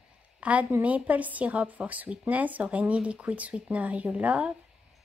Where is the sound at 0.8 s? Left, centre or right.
Right.